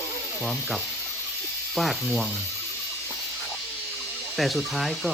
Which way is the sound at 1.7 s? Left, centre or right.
Centre.